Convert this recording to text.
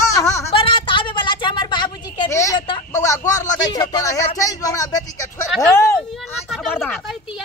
बारात आवे वाला छै हमर बाबूजी के। बुझियो त बौआ गोर लगै छै तोरा, हे चलि जो हमरा बेटी के छोड़। खबरदार। कहती।